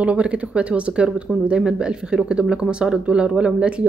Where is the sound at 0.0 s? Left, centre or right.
Right.